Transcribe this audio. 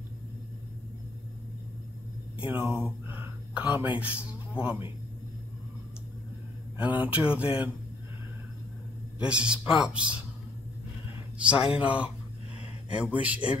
comments for me. And until then, this is Pops signing off and wish everybody.